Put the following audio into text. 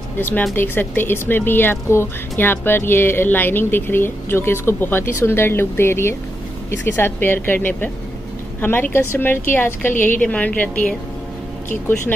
जिसमें आप देख सकते हैं इसमें भी आपको यहाँ पर ये लाइनिंग दिख रही है जो कि इसको बहुत ही सुंदर लुक दे रही है इसके साथ पेयर करने पर। हमारी कस्टमर की आजकल यही डिमांड रहती है कि कुछ ना।